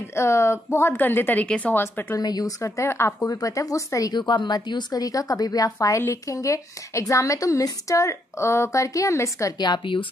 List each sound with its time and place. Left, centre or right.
0.1 s a woman's voice: left; by 1.8 s centre
1.8 s a woman's voice: left
2.1 s speech: left
2.6 s a woman's voice: left
3.3 s speech: left
4.1 s speech: left